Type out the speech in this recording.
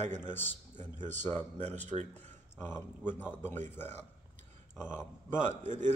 Antagonists in his ministry would not believe that. But it